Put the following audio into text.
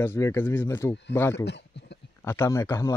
Keď my sme tu bratu. A tam jaká hmla.